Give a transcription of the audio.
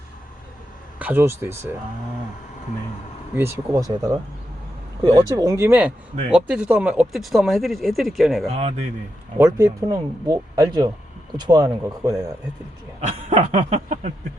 가져올 수도 있어요. 아, 그네. USB 꼽아서 여기다가. 그 어차피 온 김에 업데이트도 한번 해드릴게요, 내가. 아, 네네. 아, wallpaper는 뭐 알죠? 그 좋아하는 거 그거 내가 해드릴게요.